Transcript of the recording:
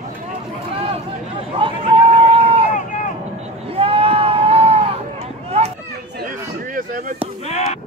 Are you serious, Evan?